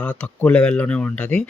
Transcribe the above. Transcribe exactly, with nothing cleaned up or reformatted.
తక్కువ లెవెల్లోనే ఉంటది.